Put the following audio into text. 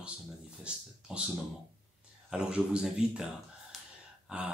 Se manifeste en ce moment. Alors je vous invite à